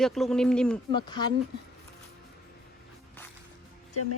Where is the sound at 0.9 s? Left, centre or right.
Centre.